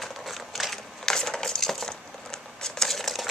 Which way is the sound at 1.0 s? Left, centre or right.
Centre.